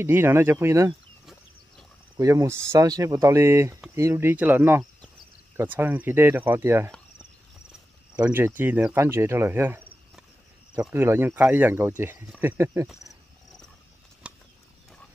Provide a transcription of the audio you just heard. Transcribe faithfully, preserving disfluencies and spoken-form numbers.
Đi là nó cho vui nữa. Của giờ một sao sẽ bắt đầu đi ít đi cho lần nó có sao khi đây được khó tiền chọn chế chi nữa cán chế thôi rồi ha cho cứ là những cái dạng cầu chị.